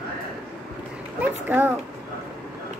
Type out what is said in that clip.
Let's go.